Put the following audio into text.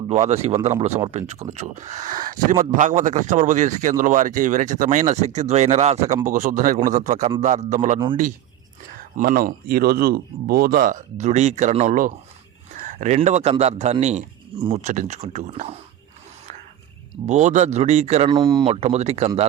ద్వాదశి వందనములు సమర్పించుకొనుచు శ్రీమద్భాగవత కృష్ణ ప్రభుదేశికేంద్రుల వారిచే విరచితమైన శక్తిద్వయ నిరాసకంబుకు శుద్ధ నిర్గుణతత్వ కందార్థముల నుండి మనం ఈరోజు బోధ దృఢీకరణంలో రెండవ కందార్థాన్ని ముచ్చటించుకుంటూ ఉన్నాం. బోధ దృఢీకరణం మొట్టమొదటి కందార్థం.